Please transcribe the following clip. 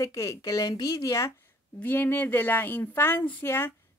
Que la envidia viene de la infancia.